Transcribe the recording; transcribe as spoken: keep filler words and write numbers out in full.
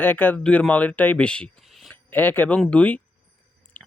এক আর দুইয়ের মালেরটাই বেশি, এক এবং দুই।